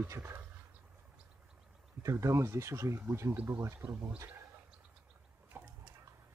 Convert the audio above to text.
И тогда мы здесь уже их будем добывать, пробовать.